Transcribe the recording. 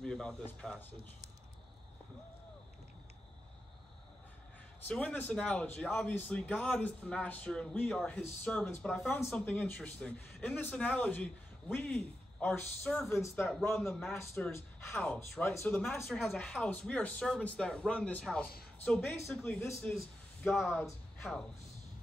Me about this passage? So in this analogy, obviously God is the master and we are his servants, but I found something interesting. In this analogy, we are servants that run the master's house, right? So the master has a house. We are servants that run this house. So basically, this is God's house.